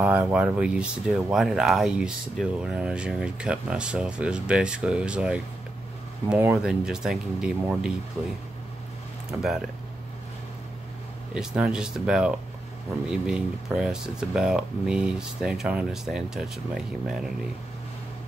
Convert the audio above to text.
Why did we used to do it? Why did I used to do it when I was younger and cut myself? It was like more than just thinking more deeply about it. It's not just about for me being depressed. It's about me trying to stay in touch with my humanity.